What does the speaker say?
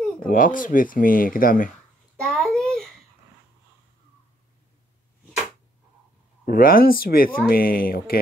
Walks with me. 그 다음에 Daddy runs with me. 오케이.